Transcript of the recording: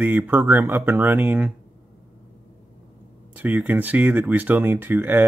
The program up and running. So you can see that we still need to